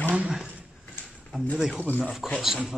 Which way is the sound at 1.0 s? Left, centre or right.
Left.